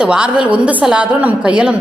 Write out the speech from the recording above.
ವಾರದಲ್ಲಿ ಒಂದು ಸಲ ಆದರೂ ನಮ್ಮ ಕೈಯಲ್ಲಿ ಒಂದು.